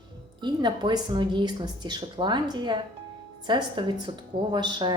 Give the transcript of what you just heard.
І написано дійсності Шотландія. Це 100% шерсть.